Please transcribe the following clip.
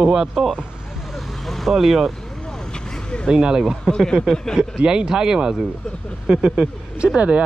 ဟိုကတော့လေးတော့သိမ်းထားလိုက်ပါ။ဒီအိုင်ထားခဲ့ပါစို့ဖြစ်တတ်တယ်။